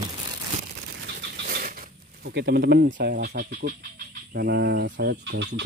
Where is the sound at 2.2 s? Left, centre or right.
Right.